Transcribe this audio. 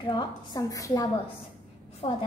Draw some flowers. For